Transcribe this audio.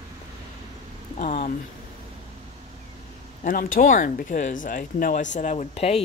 And I'm torn because I know I said I would pay